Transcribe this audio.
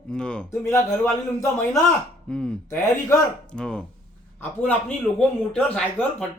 हो. तो मेरा घरवाली म्हणता, मैना, तयारी कर. आपण आपली लोगो मोटरसायकल.